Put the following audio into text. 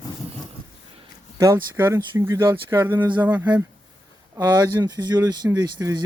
Dal çıkarın çünkü dal çıkardığınız zaman hem ağacın fizyolojisini değiştirecek.